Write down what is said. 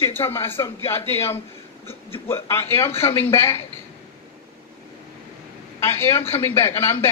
Talking about some goddamn, I am coming back. I am coming back, and I'm back.